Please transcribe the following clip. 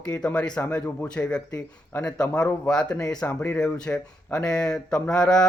કે તમારી સામે જ ઊભું છે એ વ્યક્તિ અને તમારું વાતને એ સાંભળી રહ્યું છે અને તમારા.